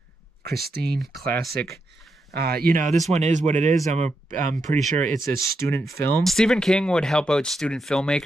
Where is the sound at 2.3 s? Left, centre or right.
Right.